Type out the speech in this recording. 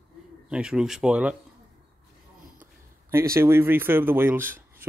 Nice roof spoiler. Like I say, we've refurbed the wheels, so